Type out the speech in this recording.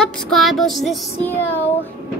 Subscribers this year.